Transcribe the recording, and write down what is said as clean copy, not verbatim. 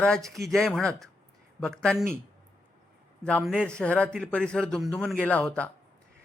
महाराज की जय म्हणत भक्तांनी जामनेर शहरातील परिसर दुमदुमून गेला होता.